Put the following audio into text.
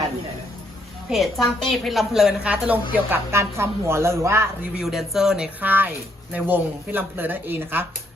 เพจช่างเต้เพชรลำเพลินนะคะ จะลงเกี่ยวกับการทำหัวหรือว่ารีวิวแดนเซอร์ในค่ายในวงเพชรลำเพลินนั่นเองนะคะ